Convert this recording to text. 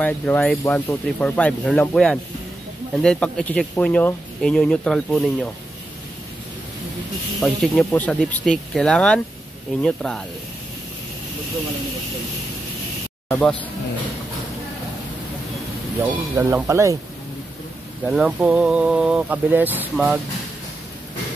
5, drive, 1, 2, 3, 4, 5. Ganun lang po yan. And then, pag i-check po nyo, inyo-neutral po ninyo. Pag i-check nyo po sa dipstick, kailangan i-neutral. Boss. Yo, ganun lang pala eh. Ganun lang po kabilis mag